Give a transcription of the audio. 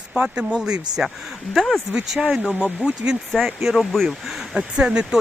Спати, молився. Да, звичайно, мабуть, він це і робив. Це не той.